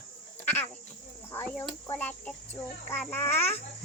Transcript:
আর খয়ম করে একটা চোখ আনা।